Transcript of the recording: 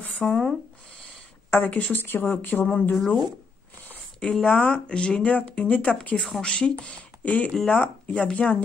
Enfant avec quelque chose qui remonte de l'eau. Et là, j'ai une étape qui est franchie. Et là, il y a bien un